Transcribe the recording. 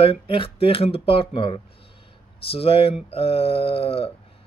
Zijn echt tegen de partner. Ze zijn.